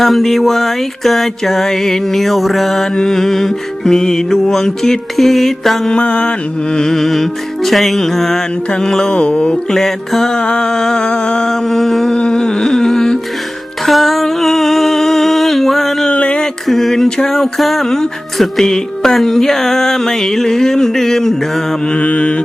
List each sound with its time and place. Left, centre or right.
0.0 s music: centre
5.9 s music: centre
8.7 s mantra: centre
9.6 s music: centre
13.8 s a sound: centre
16.0 s a sound: left
16.6 s music: centre
21.9 s mantra: left